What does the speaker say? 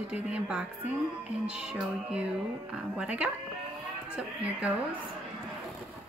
To do the unboxing and show you what I got. So here goes.